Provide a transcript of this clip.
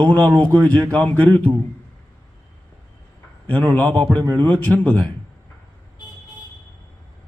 ના લોકોએ જે કામ કર્યું હતું એનો લાભ આપણે મેળવ્યો જ છે ને બધાએ.